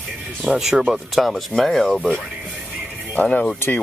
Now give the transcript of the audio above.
I'm not sure about the Thomas Mayo, but I know who T.